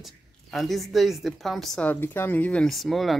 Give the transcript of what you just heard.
And these days the pumps are becoming even smaller.